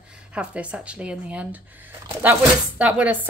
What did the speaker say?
have this actually in the end. But that would have